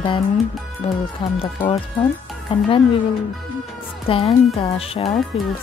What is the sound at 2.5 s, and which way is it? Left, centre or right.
Speech, left.